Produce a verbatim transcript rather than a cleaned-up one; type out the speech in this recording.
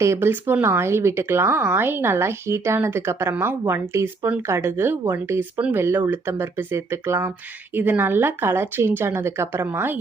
Table spoon oil விட்டுக்கலாம். Oil நல்லா heat ஆனதுக்கப்புறமா ஒன் டீஸ்பூன் கடுகு, ஒன் டீஸ்பூன் வெள்ளை உளுத்தம்பருப்பு சேர்த்துக்கலாம். இது நல்லா கலர் சேஞ்ச் ஆனதுக்கப்புறமா.